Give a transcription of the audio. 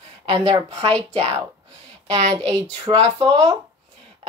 And they're piped out. And a truffle.